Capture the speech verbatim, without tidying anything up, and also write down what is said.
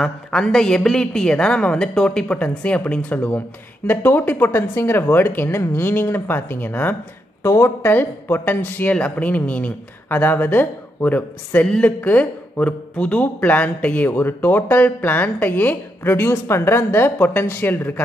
அந்த எபிலிட்டியை தான் நம்ம வந்து டோட்டிபொட்டன்சி அப்படின்னு சொல்லுவோம். இந்த டோட்டிபொட்டன்சிங்கிற வேர்டுக்கு என்ன மீனிங்னு பார்த்தீங்கன்னா டோட்டல் பொட்டன்ஷியல் அப்படின்னு மீனிங். அதாவது ஒரு செல்லுக்கு ஒரு புது பிளான்ட்டையே, ஒரு டோட்டல் பிளான்ட்டையே ப்ரொடியூஸ் பண்ணுற அந்த பொட்டன்ஷியல் இருக்குது.